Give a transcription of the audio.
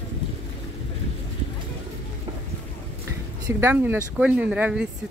Всегда мне на Школьной нравились.